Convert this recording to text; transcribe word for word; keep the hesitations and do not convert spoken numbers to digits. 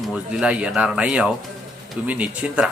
मोजणीला येणार नाही आहोत, तुम्ही निश्चिंत राहा.